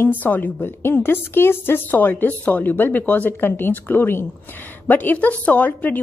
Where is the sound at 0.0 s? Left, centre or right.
Left.